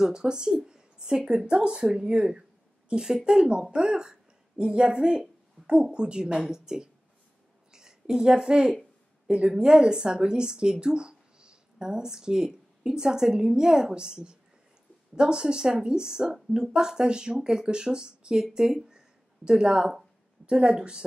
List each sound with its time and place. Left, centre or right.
0.0 s a woman's voice: centre
18.9 s a sound: centre
20.4 s speech: right